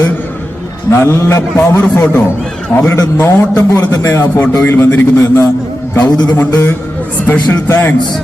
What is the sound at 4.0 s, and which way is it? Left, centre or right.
Speech, left.